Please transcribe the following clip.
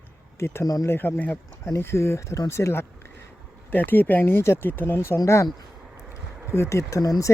ติดถนนเลยครับนะครับ อันนี้คือถนนเส้นหลัก แต่ที่แปลงนี้จะติดถนนสองด้าน คือติดถนนเส้น